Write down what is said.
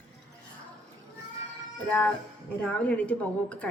രാവിലെ എണീറ്റ് മുഖമൊക്കെ.